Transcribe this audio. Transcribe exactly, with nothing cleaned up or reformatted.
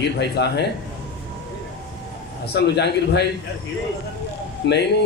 भाई कहाँ हैं? हसन जहांगीर भाई? नहीं नहीं।